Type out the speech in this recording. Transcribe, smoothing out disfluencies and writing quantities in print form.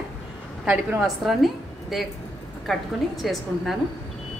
తడిపిన వస్త్రాన్ని కట్టుకుని చేసుకుంటున్నాను.